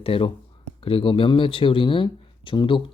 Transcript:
때로. 그리고 몇몇의 우리는 중독.